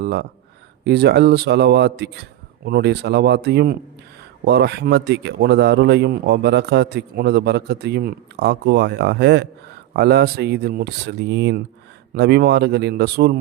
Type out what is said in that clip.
அல்லாஹ், இஜ்அல் ஸலவாத்திக், உன்னுடைய சலவாத்தையும், வ ரஹ்மத்திக், உனது அருளையும், வ பரக்காத்திக், உனது பரக்கத்தையும் ஆக்குவாயாக, அலா சய்யிதில் முர்சலீன், நபிமார்களின் ரசூல்.